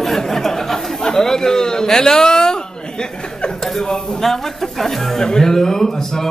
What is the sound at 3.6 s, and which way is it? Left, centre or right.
A man's voice, centre.